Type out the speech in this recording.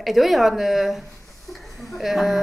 Egy olyan